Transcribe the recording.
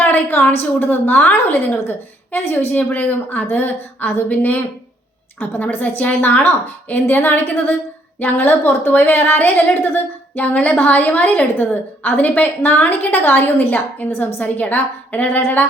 ഈ കാണിച്ചു കൂട്ടുന്നത്? നാണമില്ലേ നിങ്ങൾക്ക് എന്ന് ചോദിച്ചു കഴിഞ്ഞപ്പോഴേക്കും അത് പിന്നെ അപ്പം നമ്മുടെ സച്ചിയായി നാണോ? എന്തിനാ നാണിക്കുന്നത്? ഞങ്ങൾ പുറത്തു പോയി വേറെ ആരെയല്ലല്ലോ എടുത്തത്, ഞങ്ങളുടെ ഭാര്യമാരെയല്ലേ എടുത്തത്, അതിനിപ്പം നാണിക്കേണ്ട കാര്യമൊന്നുമില്ല എന്ന് സംസാരിക്കടാ. എടാ എടാ എടാ.